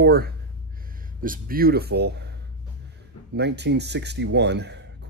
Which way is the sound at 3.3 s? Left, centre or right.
Right.